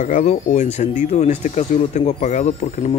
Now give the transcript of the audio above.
Apagado o encendido. En este caso yo lo tengo apagado porque no me